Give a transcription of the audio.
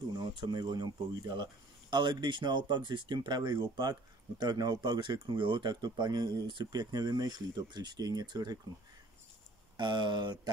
No, co mi o něm povídala. Ale když naopak zjistím pravý opak, no tak naopak řeknu, jo, tak to paní si pěkně vymýšlí, to příště jí něco řeknu.